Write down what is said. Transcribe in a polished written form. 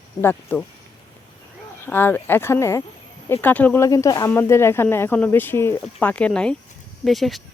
ডাকতো। আর এখানে এই কাঁঠালগুলো কিন্তু আমাদের এখানে এখনো বেশি পাকে নাই, বেশি।